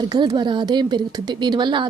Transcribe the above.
మార్గాల ద్వారా ఆదాయం పెరుగుతుంది. దీనివల్ల